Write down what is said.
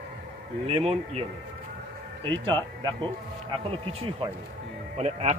Lemon yellow, এইটা দেখো এখনো কিছুই হয়নি, মানে।